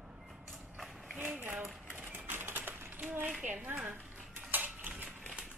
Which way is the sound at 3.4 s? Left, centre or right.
Right.